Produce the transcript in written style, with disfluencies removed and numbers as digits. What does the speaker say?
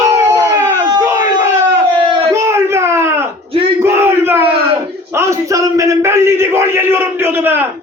Gol be! Gol be! Gol be! Aslanım benim, belliydi gol geliyorum diyordu be.